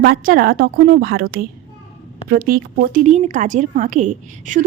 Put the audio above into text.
বাচ্চারা তখনও ভারতে। প্রতীক প্রতিদিন কাজের ফাঁকে শুধু।